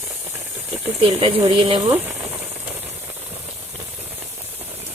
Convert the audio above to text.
একটু তেলটা ঝরিয়ে নেব।